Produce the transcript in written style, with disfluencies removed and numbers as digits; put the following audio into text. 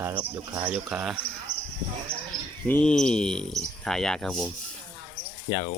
ขาครับยกขายกขา นี่ ท่ายากครับผม ยาก